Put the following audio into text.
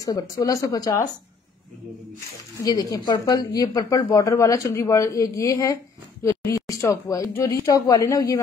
1650। ये देखें पर्पल, ये पर्पल बॉर्डर वाला चुनरी बॉर्डर एक ये है जो रीस्टॉक हुआ है। जो रीस्टॉक वाले ना ये।